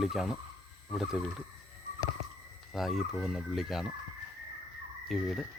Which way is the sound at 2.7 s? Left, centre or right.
Centre.